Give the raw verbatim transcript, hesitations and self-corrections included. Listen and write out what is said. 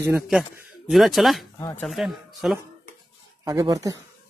जुनैद क्या जुनैद चला? हाँ चलते हैं, चलो आगे बढ़ते।